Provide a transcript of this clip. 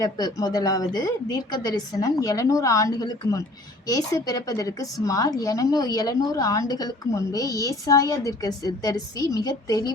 முதலாவது தீர்க்க தரிசனம் 700 ஆண்டுகளுக்கு முன். இயேசு பிறப்பதற்கு சுமார் 700 ஆண்டுகளுக்கு முன்பே ஏசாயா தீர்க்கதரிசி மிக.